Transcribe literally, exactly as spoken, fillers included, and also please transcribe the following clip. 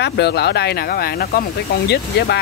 Được là ở đây nè các bạn, nó có một cái con vít với ba.